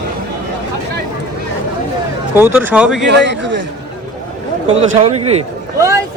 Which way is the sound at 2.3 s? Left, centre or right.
Centre.